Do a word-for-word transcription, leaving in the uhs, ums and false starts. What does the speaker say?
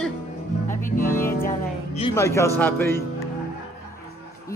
Happy New Year, darling. You make us happy.